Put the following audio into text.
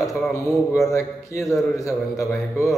अथवा मुभ गर्दा के जरुरी छ भने तपाईँको।